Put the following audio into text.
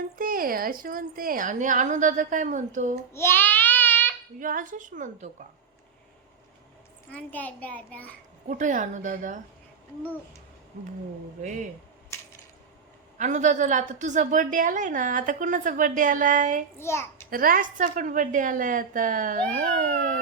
म्हणते, अशी म्हणते. आणि अनुदादा काय म्हणतो? राजेश म्हणतो का? कुठे आहे अनुदादा? भोरे. अनुदादाला आता तुझा बर्थडे आलाय ना, आता कुणाचा बर्थडे आलाय? राजचा पण बर्थडे आलाय आता. हो.